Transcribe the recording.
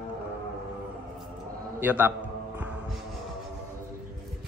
Ya tap.